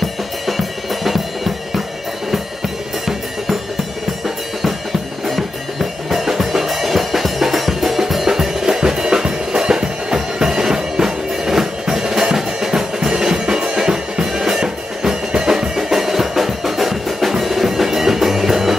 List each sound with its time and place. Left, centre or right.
0.5 s drum: centre
6.0 s music: centre
12.5 s drum kit: centre
13.7 s music: right
16.0 s music: centre